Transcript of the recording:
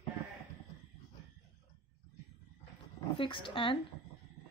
Fixed and